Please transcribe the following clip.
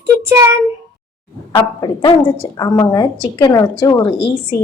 Kitchen. அப்படித்தான் இருந்துச்சு. ஆமாங்க, சிக்கனை வச்சு ஒரு ஈஸி.